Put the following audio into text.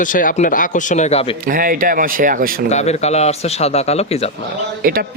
সেই আপনার আকর্ষণের গাবে। হ্যাঁ, এটা আমার সেই আকর্ষণ। গাবের কালার আছে সাদা কালো, কি জাত মানে? এটা?